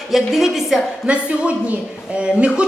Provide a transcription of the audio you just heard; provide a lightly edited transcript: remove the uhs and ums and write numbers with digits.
Як дивитися на сьогодні, не хочу.